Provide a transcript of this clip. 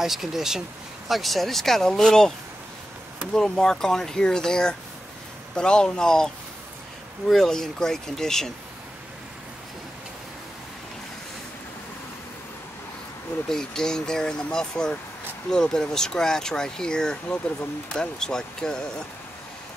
Nice condition. Like I said, it's got a little mark on it here or there, but all in all, really in great condition. A little bit ding there in the muffler, a little bit of a scratch right here, a little bit of a, that looks like